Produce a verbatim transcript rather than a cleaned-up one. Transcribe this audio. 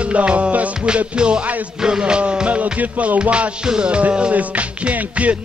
Fresh with a pure ice griller. Mellow get fella, why shilla? The illest can't get.